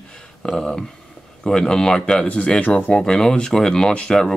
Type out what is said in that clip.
Go ahead and unlock that. This is Android 4.0. Just go ahead and launch that real